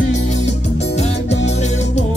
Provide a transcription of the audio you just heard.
Agora eu vou.